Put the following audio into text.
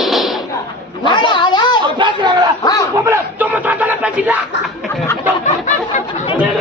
நாடா, டேய். பேசுறாங்களா? பொம்பளை சும்மா தொட்டல பேசிக்கலாம்.